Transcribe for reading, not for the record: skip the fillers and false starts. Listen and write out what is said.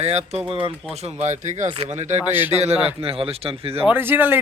এত পরিমাণ পশম ভাই, ঠিক আছে, মানে এটা একটা এডিএল এর আপনার Holstein Friesian original.